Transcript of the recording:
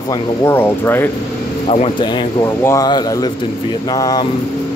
The world, right? I went to Angkor Wat, I lived in Vietnam.